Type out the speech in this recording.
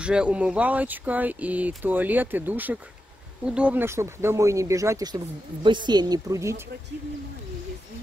Уже умывалочка и туалет, и душик. Удобно, чтобы домой не бежать и чтобы в бассейн не прудить. Обрати внимание, я.